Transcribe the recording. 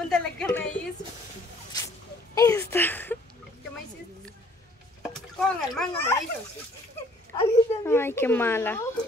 Pregúntale qué me hizo. Esta. ¿Qué me hiciste? Con el mango me hizo. Ay, qué mala.